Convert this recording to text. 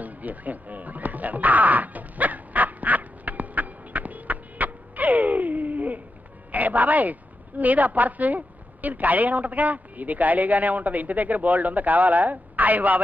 ఏ బాబాయ్, నీదా పర్సు? ఇది ఖాళీగానే ఉంటదిగా? ఇది ఖాళీగానే ఉంటది. ఇంటి దగ్గర బోల్డ్ ఉంది, కావాలా? అయ్య బాబాయ్.